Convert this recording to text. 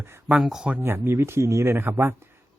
บางคนเนี่ยมีวิธีนี้เลยนะครับว่า